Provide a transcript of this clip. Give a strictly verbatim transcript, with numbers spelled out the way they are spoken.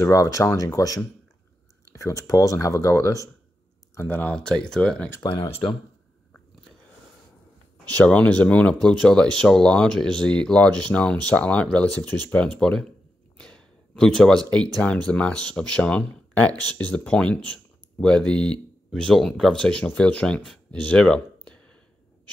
A rather challenging question. If you want to pause and have a go at this, and then I'll take you through it and explain how it's done. Charon is a moon of Pluto that is so large it is the largest known satellite relative to its parent's body. Pluto has eight times the mass of Charon. X is the point where the resultant gravitational field strength is zero.